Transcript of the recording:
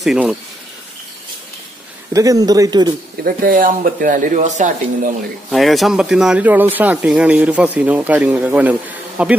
ഫസീനോണ്. ഇതൊക്കെ എന്ത് റേറ്റ് വരും? ഇതൊക്കെ 54 രൂപ സ്റ്റാർട്ടിങ് നമ്മള്. ഏകദേശം 54 രൂപയോളം സ്റ്റാർട്ടിംഗ് ആണ് ഈ ഒരു ഫസീനോ കാര്യങ്ങളൊക്കെ വരുന്നത്. അപ്പൊ.